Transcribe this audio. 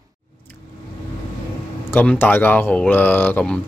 咁大家好啦，咁。